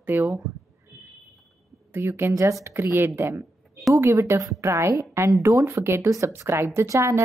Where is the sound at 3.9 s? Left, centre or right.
Right.